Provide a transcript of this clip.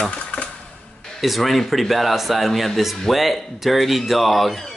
It's raining pretty bad outside and we have this wet, dirty dog.